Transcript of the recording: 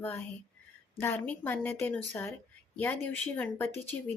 आहे. धार्मिक मान्यतेनुसार या दिवशी गणपतीची.